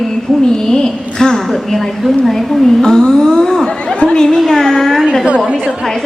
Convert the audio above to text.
พรุ่งนี้ ค่ะ เกิดมีอะไรขึ้นไหมพรุ่งนี้ อ๋อ พรุ่งนี้มีงาน แต่จะบอกว่ามีเซอร์ไพรส์